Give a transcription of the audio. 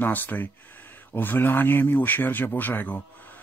O wylanie miłosierdzia Bożego.